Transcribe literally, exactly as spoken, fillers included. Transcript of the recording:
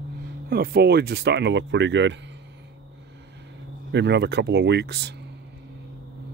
The foliage is starting to look pretty good. Maybe another couple of weeks.